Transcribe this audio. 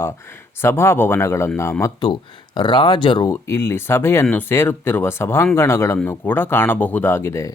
ಸಭಾಭವನಗಳನ್ನು ಮತ್ತು ರಾಜರು ಇಲ್ಲಿ ಸಭೆಯನ್ನು ಸೇರುತ್ತಿರುವ ಸಭಾಂಗಣಗಳನ್ನು ಕೂಡ ಕಾಣಬಹುದಾಗಿದೆ.